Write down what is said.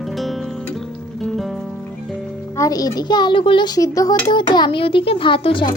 আর এদিকে আলুগুলো সিদ্ধ হতে হতে আমি ওদিকে ভাতও চাপিয়ে।